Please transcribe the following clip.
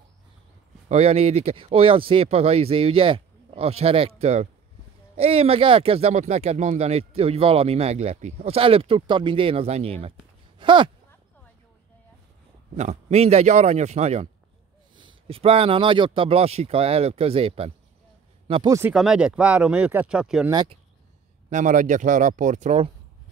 Olyan édike, olyan szép az a izé, ugye? A seregtől. Én meg elkezdem ott neked mondani, hogy valami meglepi. Az előbb tudtad, mint én az enyémet. Ha! Na, mindegy, aranyos nagyon. És pláne a nagyot a Blasika előbb középen. Na, puszika, megyek, várom őket, csak jönnek. Ne maradjak le a raportról.